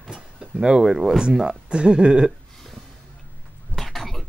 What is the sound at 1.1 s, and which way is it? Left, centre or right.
Speech, centre.